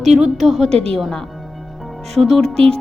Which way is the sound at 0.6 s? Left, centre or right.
Centre.